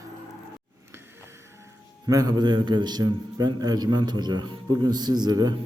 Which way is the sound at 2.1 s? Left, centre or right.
Centre.